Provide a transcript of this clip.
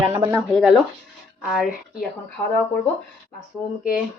রান্নাবান্না হয়ে গেল, আর কি এখন খাওয়া দাওয়া করবো। মাসুমকে।